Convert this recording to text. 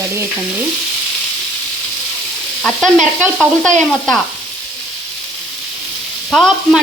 Ready అయిపోయింది. అత్త, మిరకాయలు పగులుతాయేమో అత్త. టాప్.